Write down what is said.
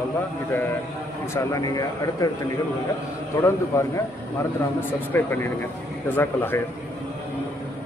இதை இன்ஷா அல்லாஹ் நீங்கள் அடுத்தடுத்த நிகழ்வுகளை தொடர்ந்து பாருங்கள். மறந்துடாமல் சப்ஸ்கிரைப் பண்ணிடுங்க. ஜஸாக்கல்லாஹ் ஹைர்.